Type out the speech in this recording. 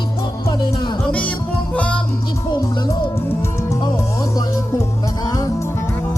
ปุ่มมาเลยนะ มีปุ่มพร้อม อีปุ่มเหรอลูก โอ้โหตัวอีปุ่มนะคะ